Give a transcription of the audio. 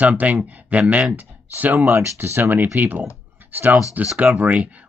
Something that meant so much to so many people. Stalf's discovery